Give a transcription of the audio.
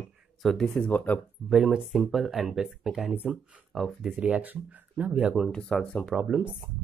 So this is what a very much simple and basic mechanism of this reaction. Now we are going to solve some problems.